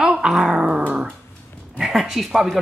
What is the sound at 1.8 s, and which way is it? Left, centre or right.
Speech, centre.